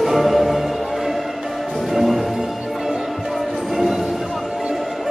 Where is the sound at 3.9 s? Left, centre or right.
Centre.